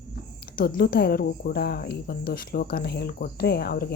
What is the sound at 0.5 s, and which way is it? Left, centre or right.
Speech, left.